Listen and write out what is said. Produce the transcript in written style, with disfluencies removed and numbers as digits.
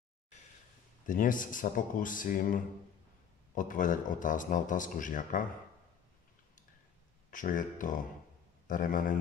Dnes sa pokúsim odpovedať na otázku žiaka, čo je to remanent.